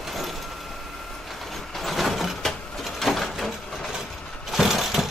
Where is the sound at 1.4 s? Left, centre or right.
Centre.